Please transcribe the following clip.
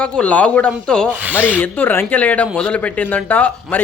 లాగడంతో మరి ఎద్దు రంకెలేయడం మొదలు పెట్టిందంట. మరి.